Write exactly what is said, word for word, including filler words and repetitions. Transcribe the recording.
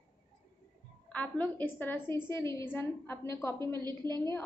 आप लोग इस तरह से इसे रिवीजन अपने कॉपी में लिख लेंगे।